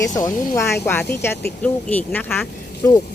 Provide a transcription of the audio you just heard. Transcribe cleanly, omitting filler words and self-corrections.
สรวุ่นวายกว่าที่จะติดลูกอีกนะคะ ปลูก